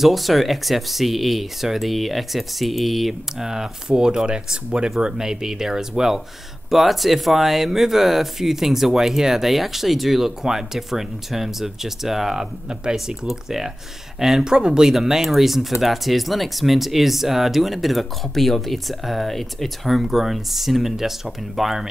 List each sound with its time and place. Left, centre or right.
0.0 s speech: centre
3.3 s speech: centre